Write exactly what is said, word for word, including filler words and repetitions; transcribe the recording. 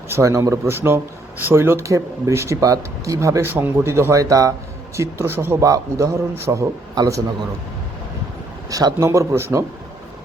ছয় নম্বর প্রশ্ন, শৈলোৎক্ষেপ বৃষ্টিপাত কিভাবে সংঘটিত হয় তা চিত্রসহ বা উদাহরণসহ আলোচনা করো। সাত নম্বর প্রশ্ন।